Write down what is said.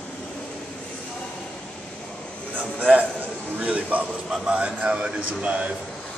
Now that really boggles my mind how it is alive.